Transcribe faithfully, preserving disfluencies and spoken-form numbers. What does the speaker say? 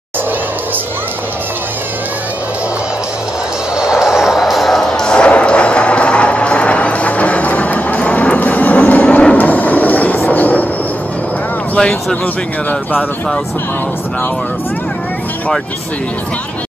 These the planes are moving at about a thousand miles an hour. Hard to see.